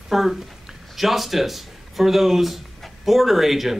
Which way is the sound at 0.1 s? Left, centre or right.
Centre.